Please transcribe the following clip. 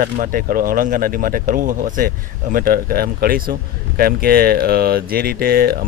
માટે ઔરંગા નદી માટે કરવું હશે, અમે એમ કરીશું, કેમ કે જે રીતે.